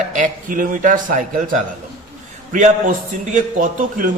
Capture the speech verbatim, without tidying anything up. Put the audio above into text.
এক kilometre cycle চালালো। প্রিয়া পশ্চিম দিকে কত কিলোমিটার?